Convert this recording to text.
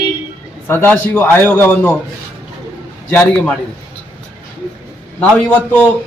ಸದಾಶಿವ ಆಯೋಗವನ್ನು ಜಾರಿಗೆ ಮಾಡಿದೆ. ನಾವು ಇವತ್ತು.